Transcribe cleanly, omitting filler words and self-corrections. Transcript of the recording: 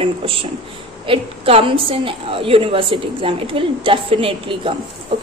Question. It comes in university exam. It will definitely come.